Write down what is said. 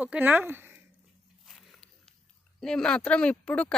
ఓకేనా? నేను మాత్రం ఇప్పుడు.